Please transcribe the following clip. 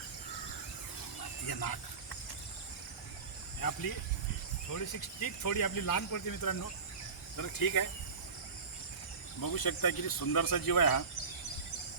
हे नाक हे आपली थोडीशी स्टिक थोडी आपली लहान पडते मित्रांनो, तर ठीक आहे. बघू शकता किती सुंदरसा जीव आहे हा.